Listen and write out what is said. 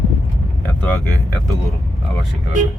এত আগে এত গরু আবাসিক এলাকা।